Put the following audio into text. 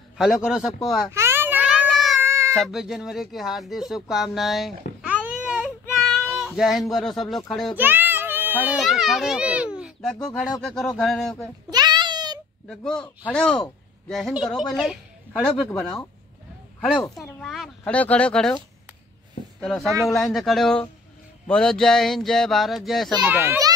Hello करो सबको। 26 जनवरी की हार्दिक शुभकामनाएं। जय हिंद करो सब लोग, खड़े होके, खड़े होके, खड़े होके। डग्गू खड़े होके करो, खड़े होके। डग्गू खड़े हो, जय हिंद करो पहले, खड़े होके बनाओ, खड़े हो, खड़े हो, खड़े हो, खड़े हो। चलो सब लोग लाइन से खड़े हो, बोलो जय हिंद, जय भारत, जय संविधान।